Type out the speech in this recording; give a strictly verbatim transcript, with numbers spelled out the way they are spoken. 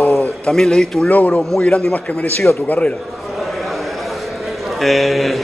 También le diste un logro muy grande y más que merecido a tu carrera. Eh,